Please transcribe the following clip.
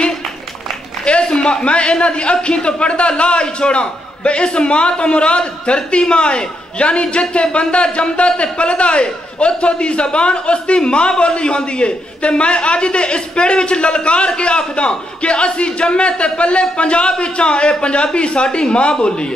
میں ایہناں دی اکھیں توں پردہ لاہ ہی چھوڑاں بئی اس ماں توں مراد دھرتی ماں ہے، یعنی جتھے بندہ جمدا تے پلدا ہے، اوتھوں دی زبان اس دی ماں بولی ہوندی ہے۔ تے میں اج دے اس پڑ وچ للکار کے آکھدا کہ اسی جمے تے پلے پنجاب وچ ہاں، ایہہ پنجابی ساڈی ماں بولی ہے۔